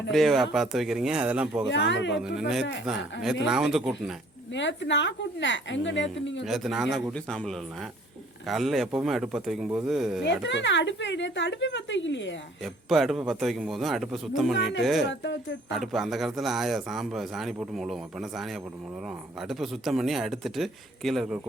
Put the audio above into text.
அப்படியே பற்ற வைக்கிறீங்க, அதெல்லாம் போக சாம்பல் பறந்து. நேற்று தான், நேற்று நான் வந்து கூட்டினேன். நேத்து நான் கூட்டினேன். எங்க நேத்து நீங்க? நேற்று நான் தான் கூட்டி சாம்பல் இல்லைனேன். காலைல எப்போவுமே அடுப்பு பற்ற வைக்கும்போது நேத்து நான் அடுப்பே, நேத்து அடுப்பே பத்த வைக்கலையே. எப்போ அடுப்பை பற்ற வைக்கும் போதும் அடுப்பை சுத்தம் பண்ணிட்டு பத்த வச்சது. அடுப்பு அந்த காலத்தில் ஆயா சாம்பல் சாணி போட்டு மொழுவோம். இப்போ என்ன சாணியாக போட்டு மொழுவுறோம்? அடுப்பை சுத்தம் பண்ணி அடுத்துட்டு கீழே இருக்கிற.